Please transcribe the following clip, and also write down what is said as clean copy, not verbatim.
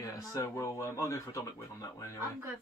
Yeah, so I'll go for a Dominic win on that one anyway. I'm going.